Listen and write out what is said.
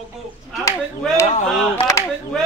Weza.